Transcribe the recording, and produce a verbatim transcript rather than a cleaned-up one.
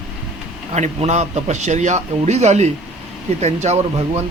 आणि पुन्हा तपश्चर्या एवढी झाली की त्यांच्यावर भगवंत.